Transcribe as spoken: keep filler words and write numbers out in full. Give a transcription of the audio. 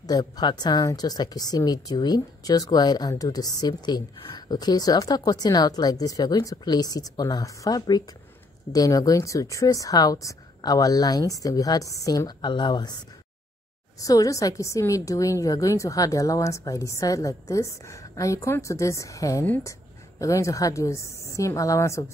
the pattern just like you see me doing. Just go ahead and do the same thing. Okay, so after cutting out like this, we are going to place it on our fabric. Then we're going to trace out our lines. Then we had seam allowance. So just like you see me doing, you are going to add the allowance by the side like this, and you come to this end, you're going to add your seam allowance of